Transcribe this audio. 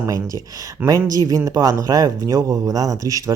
Менді. Менді, він непогано грає, в нього вона на 3 четвертих.